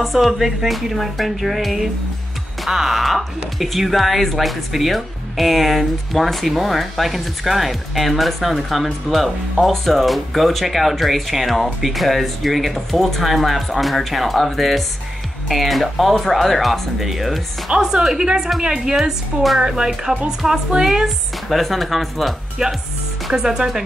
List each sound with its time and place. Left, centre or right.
0.0 s speech: centre
17.6 s a woman's voice: centre
18.9 s a woman's voice: centre
21.5 s speech: centre
22.6 s a woman's voice: centre